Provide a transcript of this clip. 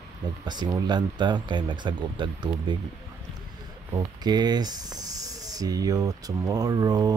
Nagpasingulan ta kay nagsagob tag tubig. Okay, see you tomorrow.